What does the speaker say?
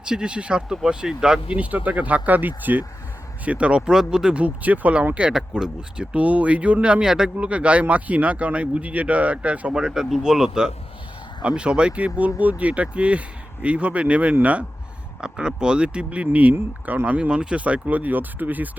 যে সে স্বার্থপর, সেই ড্রাগ জিনিসটা তাকে ধাক্কা দিচ্ছে, সে তার অপরাধ বোধে ভুগছে, ফলে আমাকে অ্যাটাক করে বসছে। তো এই জন্যে আমি অ্যাটাকগুলোকে গায়ে মাখি না, কারণ আমি বুঝি যে এটা একটা সবার একটা দুর্বলতা। আমি সবাইকে বলবো যে এটাকে এইভাবে নেবেন না, আপনারা পজিটিভলি নিন, কারণ আমি মানুষের সাইকোলজি যথেষ্ট বেশি।